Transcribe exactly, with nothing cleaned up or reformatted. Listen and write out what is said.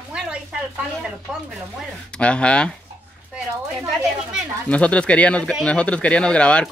Muelo, ahí está el palo donde lo pongo y lo muelo. Ajá. Pero hoy no dieron. Nosotros queríamos, nosotros queríamos grabar.